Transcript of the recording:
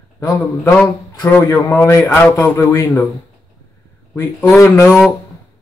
Don't throw your money out of the window. We all know.